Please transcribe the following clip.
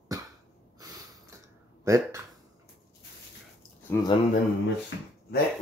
But since I'm done with that.